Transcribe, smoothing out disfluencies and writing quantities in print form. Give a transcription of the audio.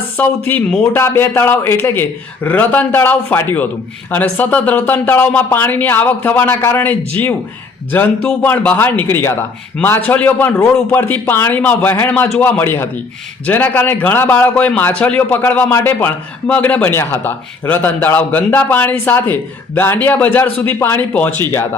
સૌથી મોટા બે તળાવ એટલે કે રતન તળાવ ફાટ્યું હતું અને સતત રતન તળાવમાં પાણીની આવક થવાના કારણે જીવ જંતુ પણ બહાર નીકળી ગયા હતા. માછલીઓ પણ રોડ ઉપરથી પાણીમાં વહેણમાં જોવા મળી હતી, જેના કારણે ઘણા બાળકોએ માછલીઓ પકડવા માટે પણ મગ્ન બન્યા હતા. રતન તળાવ ગંદા પાણી સાથે દાંડિયા બજાર સુધી પાણી પહોંચી ગયા હતા.